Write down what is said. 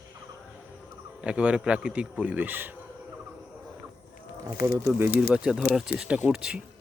একেবারে প্রাকৃতিক পরিবেশ। আপাতত বেজির বাচ্চা ধরার চেষ্টা করছি।